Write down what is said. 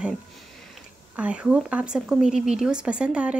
है। I hope आप सबको मेरी वीडियोस पसंद आ रही।